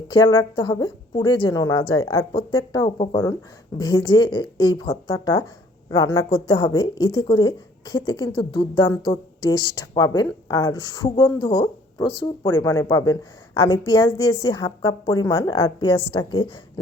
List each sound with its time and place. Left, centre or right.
0.1 s a woman's voice: centre